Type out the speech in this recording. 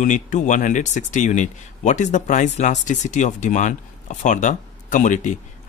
Unit to 160 unit. What is the price elasticity of demand for the commodity?